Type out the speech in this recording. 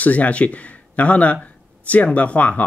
吃下去，然后呢，这样的话哈。